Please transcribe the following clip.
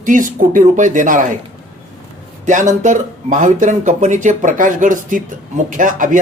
30 कोटी रुपये देणार आहे. त्यानंतर महावितरण कंपनीचे प्रकाशगड स्थित मुख्य अभियंता.